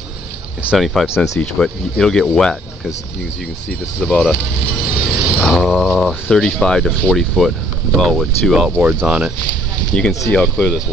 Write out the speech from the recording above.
75 cents each, but it'll get wet because as you can see, this is about a 35 to 40 foot boat with two outboards on it. You can see how clear this